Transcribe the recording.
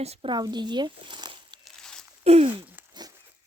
Справді є.